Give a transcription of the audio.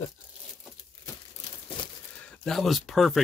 That was perfect.